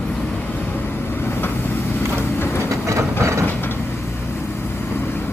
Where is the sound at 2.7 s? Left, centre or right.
Right.